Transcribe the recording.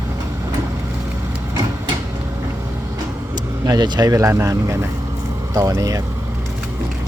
น่าจะใช้เวลานานเหมือนกันนะ ต่อนี้ครับ